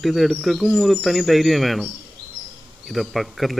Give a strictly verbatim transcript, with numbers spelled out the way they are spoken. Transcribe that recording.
இதை எடுக்கக்கும் ஒரு தனி தைரியம் வேணும். இதை பக்கத்தில்.